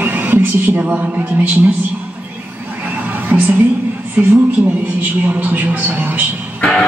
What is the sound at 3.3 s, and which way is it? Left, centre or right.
Music, right.